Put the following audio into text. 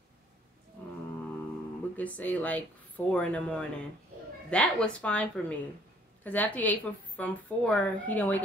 We could say like 4 in the morning. That was fine for me. Because after he ate from 4, he didn't wake